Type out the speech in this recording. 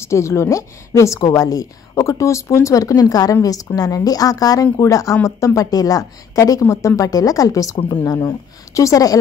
స్టేజ్లోనే వేసుకోవాలి. ఒక 2 స్పూన్స్ వరకు నేను కారం వేసుకున్నానండి. ఆ కారం కూడా ఆ మొత్తం పట్టేలా, కర్రీకి మొత్తం పట్టేలా కలిపేసుకుంటున్నాను. చూసారా?